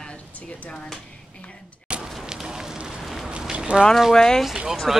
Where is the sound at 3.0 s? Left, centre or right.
Centre.